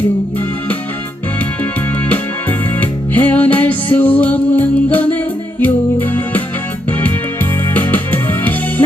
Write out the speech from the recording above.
헤어날 수 없는 거네요.